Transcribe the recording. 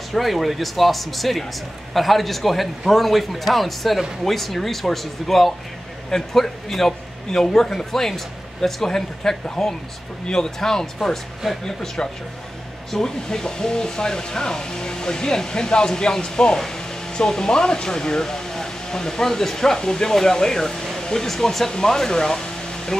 Australia, where they just lost some cities, on how to just go ahead and burn away from a town instead of wasting your resources to go out and put, work in the flames. Let's go ahead and protect the homes, the towns first, protect the infrastructure. So we can take a whole side of a town, again, 10,000 gallons of foam. So with the monitor here on the front of this truck, we'll demo that later, we'll just go and set the monitor out, and